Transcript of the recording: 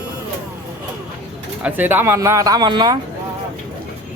আচ্ছা, এটা আমার না, এটা আমার না।